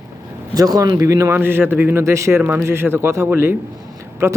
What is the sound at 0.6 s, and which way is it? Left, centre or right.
Speech, right.